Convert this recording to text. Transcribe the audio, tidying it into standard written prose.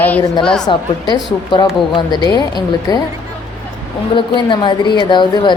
விருந்தெல்லாம் சாப்பிட்டு சூப்பராக போகும் அந்த டே எங்களுக்கு. உங்களுக்கும் இந்த மாதிரி ஏதாவது.